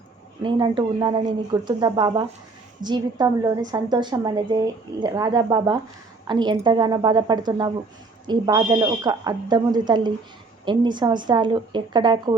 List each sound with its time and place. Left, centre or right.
0.4 s speech: centre